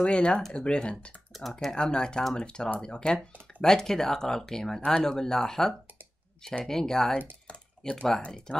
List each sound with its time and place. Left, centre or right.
0.0 s speech: left
1.3 s speech: centre
1.8 s speech: left
7.4 s computer keyboard: left
8.5 s speech: left